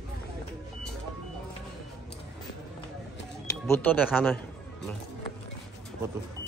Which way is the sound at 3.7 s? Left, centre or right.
Centre.